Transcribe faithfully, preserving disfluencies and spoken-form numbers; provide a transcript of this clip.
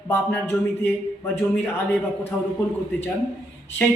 বা আপনার জমিতে বা জমির আলে বা কোথাও রোপণ করতে চান, সেই।